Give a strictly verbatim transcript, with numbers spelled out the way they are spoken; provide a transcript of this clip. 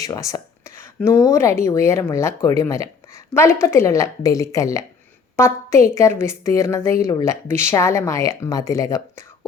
വിശ്വാസം. നൂറടി ഉയരമുള്ള കൊടിമരം, വലുപ്പത്തിലുള്ള ബലിക്കല്ല്, പത്തേക്കർ വിസ്തീർണതയിലുള്ള വിശാലമായ മതിലകം.